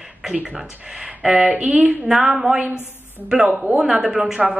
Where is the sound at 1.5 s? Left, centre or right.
Right.